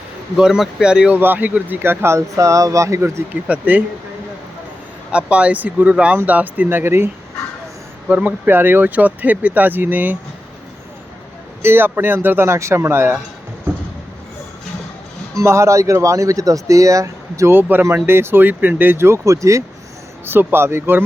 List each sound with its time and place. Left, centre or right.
0.3 s speech: centre
1.2 s speech: right
3.4 s speech: centre
5.1 s speech: centre; by 7.1 s right
8.0 s speech: centre
11.6 s speech: right
13.7 s a sound: right
15.4 s speech: right
17.5 s speech: right
20.2 s speech: right